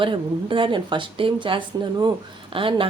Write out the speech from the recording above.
ఉండరా, నేను first time చేస్తున్నాను, నాకు.